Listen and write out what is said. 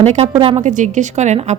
অনেক আপুরা আমাকে জিজ্ঞেস করেন,